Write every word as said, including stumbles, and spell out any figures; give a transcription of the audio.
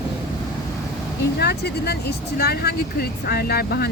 İhraç edilen işçiler hangi kriterler.